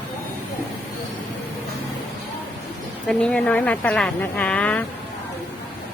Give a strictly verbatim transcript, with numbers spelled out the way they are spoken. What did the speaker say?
วันนี้แม่น้อยมาตลาดนะคะ